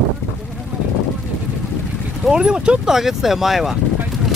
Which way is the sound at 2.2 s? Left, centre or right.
Centre.